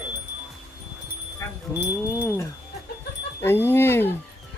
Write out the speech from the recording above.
เอ้ย